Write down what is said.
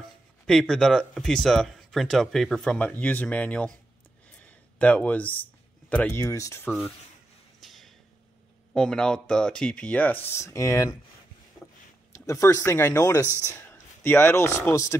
Paper that a piece of printout paper from a user manual that I used for ohming out the TPS. And the first thing I noticed, the idle is supposed to